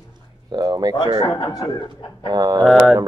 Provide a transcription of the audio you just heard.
So make sure. Number two.